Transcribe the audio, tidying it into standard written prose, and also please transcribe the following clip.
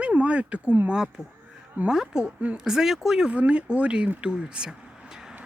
Мають таку мапу, за якою вони орієнтуються.